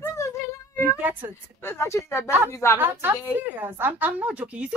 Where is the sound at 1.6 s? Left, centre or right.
Left.